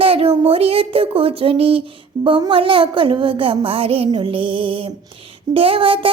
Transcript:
మురియత్తు కూర్చుని బొమ్మల కొలువుగా మారెనులే. దేవత.